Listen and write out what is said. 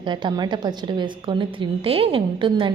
టమాటా పచ్చడి వేసుకొని తింటే ఉంటుందండి.